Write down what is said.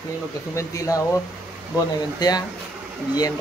Tiene lo que es un ventilador donde ventea bien.